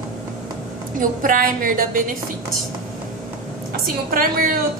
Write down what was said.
E o primer da Benefit. Assim, o primer